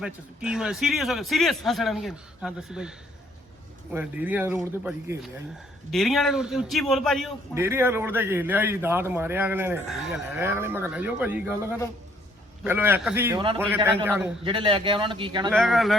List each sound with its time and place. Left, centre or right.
0.0 s a man's voice: centre
3.9 s a man's voice: centre
14.0 s a man's voice: centre
14.4 s a man's voice: centre
15.4 s a man's voice: centre